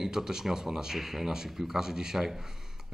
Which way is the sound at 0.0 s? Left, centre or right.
Centre.